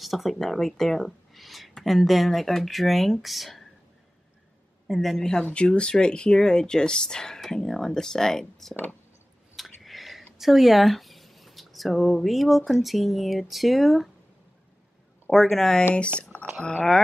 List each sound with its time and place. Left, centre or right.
0.0 s speech: centre
4.8 s speech: centre
5.7 s speech: left; by 14.1 s centre
15.3 s speech: centre
16.2 s a sound: left